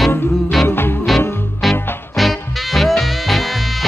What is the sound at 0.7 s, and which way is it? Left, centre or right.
Music, left.